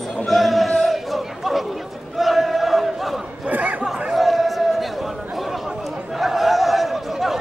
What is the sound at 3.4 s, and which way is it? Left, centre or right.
Chatter, right.